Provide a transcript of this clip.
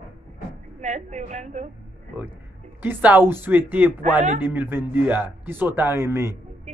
Mèsi, ou menm tou. Ok. Kisa ou swete pou ane 2022 a? Kisa w ta renmen?